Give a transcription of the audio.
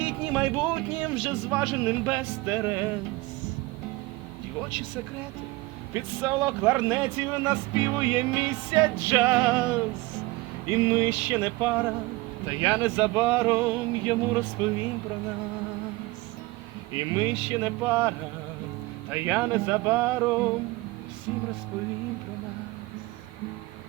Майбутнім вже зваженим без терез. Дівочі секрети під соло кларнетів наспівує місяць джаз. І ми ще не пара, та я незабаром йому розповім про нас. І ми ще не пара, та я незабаром усім розповім про нас.